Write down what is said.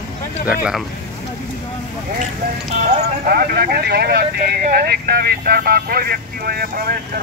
દાખલા આમ. આગ લાગેલી હોવાથી નજીકના વિસ્તારમાં કોઈ વ્યક્તિઓએ પ્રવેશ.